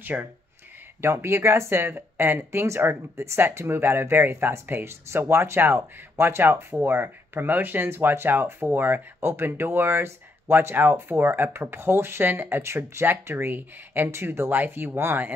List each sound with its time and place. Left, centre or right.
0.0 s speech: right
1.0 s speech: right